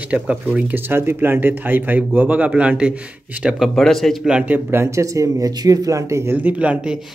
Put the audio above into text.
इस टाइप का फ्लोरिंग के साथ भी प्लांट है, थाई 5 गुआवा का प्लांट है, इस टाइप का बड़ा साइज प्लांट है, ब्रांचेस है, मैच्योर प्लांट है, हेल्दी प्लांट है।